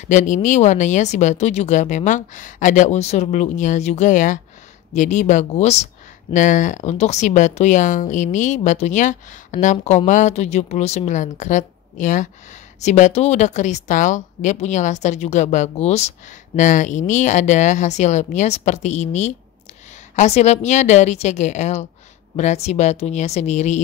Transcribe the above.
Dan ini warnanya si batu juga memang ada unsur blue-nya juga ya. Jadi bagus. Nah, untuk si batu yang ini batunya 6,79 karat ya. Si batu udah kristal, dia punya luster juga bagus. Nah, ini ada hasil labnya seperti ini. Hasil labnya dari CGL. Berat si batunya sendiri.